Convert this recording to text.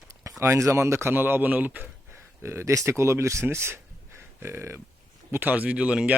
Aynı zamanda kanala abone olup destek olabilirsiniz. Bu tarz videoların